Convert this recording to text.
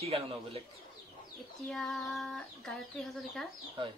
কি গান শুনাব বেলেগ? এতিয়া গায়ত্ৰী হাজৰিকা। হয়।